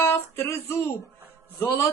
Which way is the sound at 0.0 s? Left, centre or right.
Left.